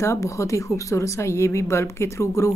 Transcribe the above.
बहुत ही खूबसूरत सा ये भी बल्ब के थ्रू ग्रो।